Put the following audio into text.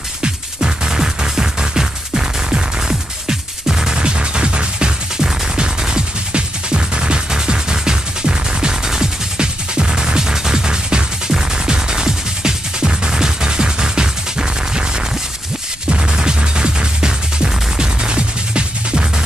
(no speech)